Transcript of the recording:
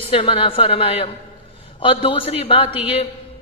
से मना फरमाया। और दूसरी बात ये।